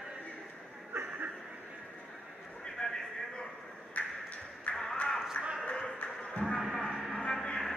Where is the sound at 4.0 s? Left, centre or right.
Left.